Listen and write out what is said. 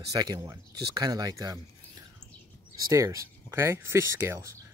Second one, just kind of like stairs, okay? Fish scales.